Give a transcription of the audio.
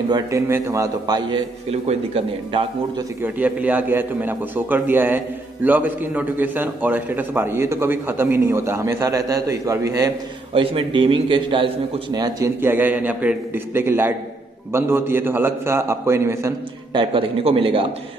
Android 10 में, तो हमारा तो पाई है, इसके लिए कोई दिक्कत नहीं है। डार्क मोड जो सिक्योरिटी ऐप के लिए आ गया है तो मैंने आपको शो कर दिया है। Lock screen notification और स्टेटस बार ये तो कभी खत्म ही नहीं होता, हमेशा रहता है, तो इस बार भी है। और इसमें डिमिंग के स्टाइल्स में कुछ नया चेंज किया गया है, यानी आपके डिस्प्ले की लाइट बंद होती है तो अलग सा आपको एनिमेशन टाइप का देखने को मिलेगा।